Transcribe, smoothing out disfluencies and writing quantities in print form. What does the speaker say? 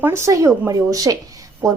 પણ સહયોગ મળ્યો છે.